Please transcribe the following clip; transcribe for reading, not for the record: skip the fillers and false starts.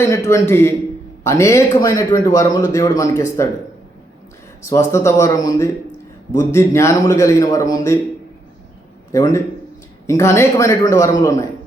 అయినటువంటి అనేకమైనటువంటి వరములు దేవుడు మనకిస్తాడు. స్వస్థత వరం ఉంది, బుద్ధి జ్ఞానములు కలిగిన వరం ఉంది, ఏమండి, ఇంకా అనేకమైనటువంటి వరములు ఉన్నాయి.